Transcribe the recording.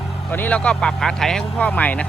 ตอนนี้เราก็ปรับผานไถให้คุณพ่อใหม่นะ